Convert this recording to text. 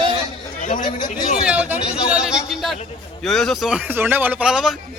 त्यामुळे विनंती असेल, पुढे जाऊ नका. यो यो सोंड्या बालू पळाला बघ.